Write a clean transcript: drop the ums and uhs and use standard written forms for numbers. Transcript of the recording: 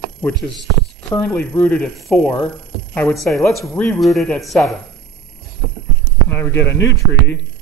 which is currently rooted at 4. I would say, let's reroot it at 7. And I would get a new tree